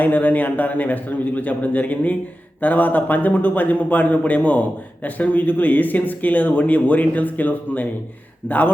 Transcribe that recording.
Minor అని అంటారని western మ్యూజిక్లో చెప్పడం జరిగింది. తర్వాత పంచమ టు పంచమ పాడినప్పుడేమో వెస్ట్రన్ మ్యూజిక్లో Asian scale, only oriental scale వస్తుందని. దావన్.